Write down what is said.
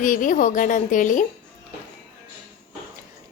ಹೋಗೋಣ ಅಂತೇಳಿ.